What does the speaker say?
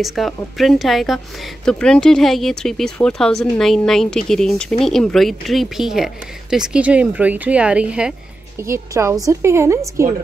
इसका प्रिंट आएगा, तो प्रिंटेड है ये 3 पीस 4990 की रेंज में। नहीं, एम्ब्रॉयडरी भी है, तो इसकी जो एम्ब्रॉयडरी आ रही है ये ट्राउज़र पे है ना इसकी।